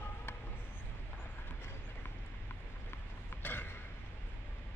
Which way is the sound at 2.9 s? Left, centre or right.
Left.